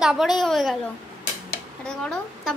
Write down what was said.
তারপরেই হয়ে গেল। এটা করো।